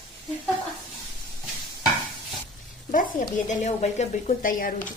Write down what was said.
बस अब ये दलिया उबल कर बिल्कुल तैयार हो चुका।